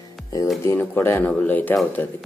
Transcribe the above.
ఇదిగో దీనికి కూడా ఎనబుల్ అయితే అవుతుంది.